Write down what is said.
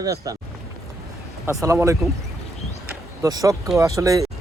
আসসালামু আলাইকুম দর্শক, আসলে।